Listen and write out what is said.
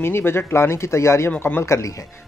Mini budget लाने की तैयारियां मुकम्मल कर ली हैं।